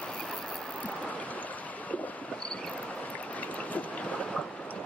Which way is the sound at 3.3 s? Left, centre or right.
Left.